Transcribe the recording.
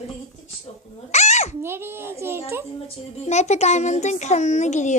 Gittik işte okullara. Nereye girdin? MP Diamond'ın kanalına giriyor.